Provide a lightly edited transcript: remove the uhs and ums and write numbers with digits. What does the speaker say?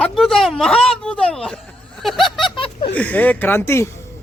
అద్భుతం, మహా అద్భుతం. ఏ క్రాంతి.